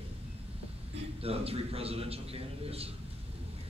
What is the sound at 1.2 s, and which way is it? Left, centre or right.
A man's voice, right.